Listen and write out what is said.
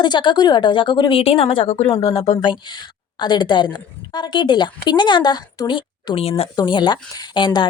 അത് ചക്കക്കുരു കേട്ടോ. ചക്കക്കുരു വീട്ടിൽ നിന്ന് അമ്മ ചക്കക്കുരു കൊണ്ടുവന്നപ്പം അതെടുത്തായിരുന്നു, പറക്കിയിട്ടില്ല. പിന്നെ ഞാൻ എന്താ തുണിയല്ല എന്താ.